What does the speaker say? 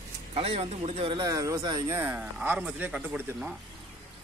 களையை வந்து முடிஞ்ச வரையில் விவசாயிங்க ஆரம்பத்திலே கட்டுப்படுத்திடணும்.